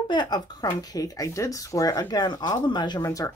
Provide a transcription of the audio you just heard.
Bit of crumb cake. I did score it. Again, all the measurements are